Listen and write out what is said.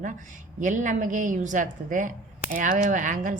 ಎಲ್ಲಿ ನಮಗೆ ಯೂಸ್ ಆಗ್ತದೆ, ಯಾವ್ಯಾವ ಆ್ಯಂಗಲ್.